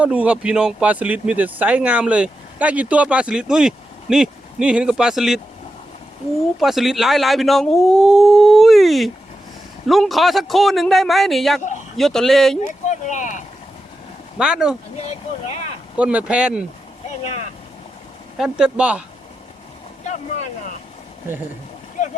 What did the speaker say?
ดูครับพี่น้องปลาสลิดมีแต่ไซส์งามเลย ได้กี่ตัวปลาสลิดนี่นี่นี่เห็นกับปลาสลิด อู้ปลาสลิดหลายหลายพี่น้องอุ้ย ลุงขอสักคู่หนึ่งได้ไหมนี่อยากโยตะเลง มาดู ก้นไม่แพน แพนติดบ่ จ้ามาน่ะ